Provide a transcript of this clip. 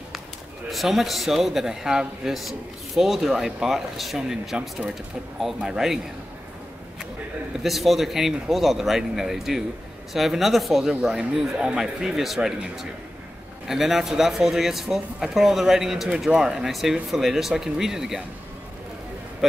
So much so that I have this folder I bought at the Shonen Jump store to put all of my writing in. But this folder can't even hold all the writing that I do, so I have another folder where I move all my previous writing into. And then after that folder gets full, I put all the writing into a drawer and I save it for later so I can read it again. But